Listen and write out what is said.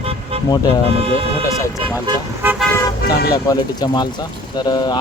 मोठ्या म्हणजे मोठ्या साईजच्या मालचा, चांगल्या क्वालिटीच्या मालचा. तर.